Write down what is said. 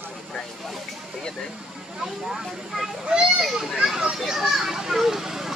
ក្រែងទៀតទេ។